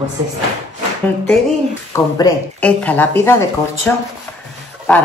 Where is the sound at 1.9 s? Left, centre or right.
Centre.